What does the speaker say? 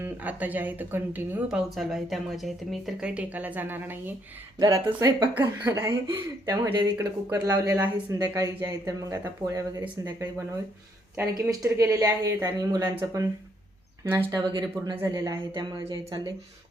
आता जे आहे तर कंटिन्यू पाऊस चालू आहे, त्यामुळे जे आहे तर मी तर काही टेकाला जाणार नाही आहे, घरातच स्वयंपाक करणार आहे. त्यामुळे जे इकडं कुकर लावलेला आहे संध्याकाळी जे आहे तर मग आता पोळ्या वगैरे संध्याकाळी बनवेल, कारण की मिस्टर गेलेले आहेत आणि मुलांचं पण नाश्ता वगैरे पूर्ण झालेला आहे. त्यामुळे जे चालले.